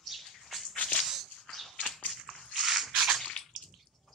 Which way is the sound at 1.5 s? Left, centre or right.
Centre.